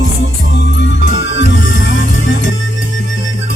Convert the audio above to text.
สุขสม